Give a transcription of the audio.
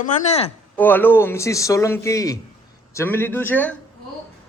મને ઓ hello Mrs Solanki, જમી લીધું છે?